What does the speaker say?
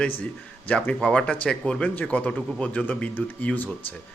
বুঝাইছি যে আপনি পাওয়ারটা চেক করবেন যে কতটুকু পর্যন্ত বিদ্যুৎ ইউজ হচ্ছে।